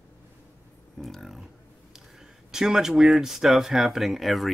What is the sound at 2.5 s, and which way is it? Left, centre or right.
Speech, centre.